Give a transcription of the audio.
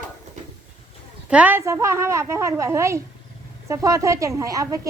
เธอสะพ่อเฮาว่าไปฮอดห้วยเฮ้ย สะพ่อเธอจังให้เอาไปเก